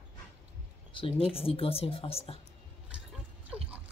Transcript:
So it makes degutting faster.